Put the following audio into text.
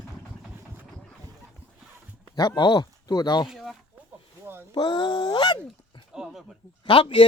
ยับเอา ตูดเอา เปิด ครับเอง